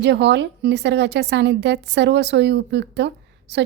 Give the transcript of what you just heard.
Hall निसर्गाच्या सानिध्यात सर्व सोयी उपयुक्त.